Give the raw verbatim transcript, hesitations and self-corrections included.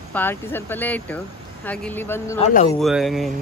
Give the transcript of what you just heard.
Party ಸ್ವಲ್ಪ late, ಹಾಗೆ ಇಲ್ಲಿ ಬಂದು. ಅಲ್ಲ.